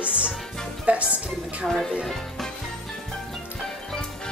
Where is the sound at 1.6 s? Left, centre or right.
Centre.